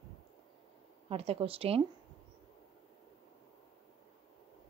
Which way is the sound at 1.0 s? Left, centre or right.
Right.